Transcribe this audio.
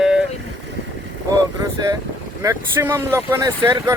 બહુ અઘરું છે. મેક્સિમમ લોકોને શેર.